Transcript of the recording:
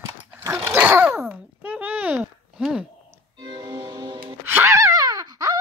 Ha!